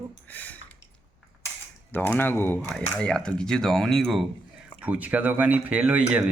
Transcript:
দাও না গো, হায় হায়, এত কিছু দাওনি গো, ফুচকা দোকানি ফেল হয়ে যাবে।